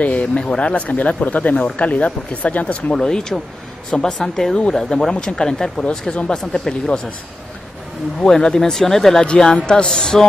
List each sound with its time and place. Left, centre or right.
0.0 s speech: left
2.9 s speech: centre
8.2 s speech: centre
9.2 s speech: centre